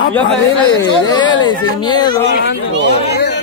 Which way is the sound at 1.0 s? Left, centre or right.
Centre.